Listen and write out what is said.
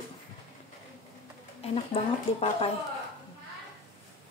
Enak banget dipakai.